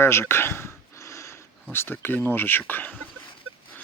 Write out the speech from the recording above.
Ось такий ножичок.